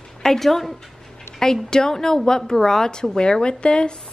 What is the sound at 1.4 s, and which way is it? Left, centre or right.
Speech, centre.